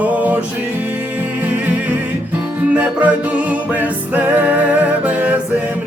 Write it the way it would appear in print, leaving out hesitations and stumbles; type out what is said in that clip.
Ножі, не пройду без тебе землі.